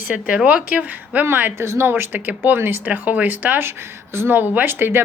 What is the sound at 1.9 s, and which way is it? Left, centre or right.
Speech, right.